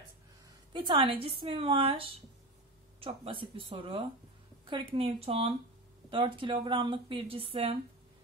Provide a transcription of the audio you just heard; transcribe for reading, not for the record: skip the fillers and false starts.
Bir tane cismim var. Çok basit bir soru. 40 Newton, 4 kilogramlık bir cisim.